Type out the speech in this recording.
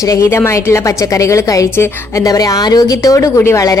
രഹിതമായിട്ടുള്ള പച്ചക്കറികൾ കഴിച്ച് എന്താ പറയുക ആരോഗ്യത്തോടു കൂടി വളരാൻ.